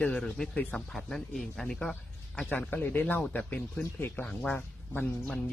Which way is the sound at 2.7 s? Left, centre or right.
Left.